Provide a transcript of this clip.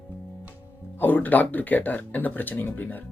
அவர்கிட்ட டாக்டர் கேட்டார், என்ன பிரச்சனைங்க அப்படின்னாரு.